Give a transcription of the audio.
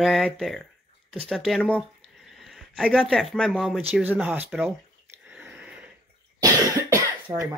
Right there. The stuffed animal. I got that from my mom when she was in the hospital. Sorry, my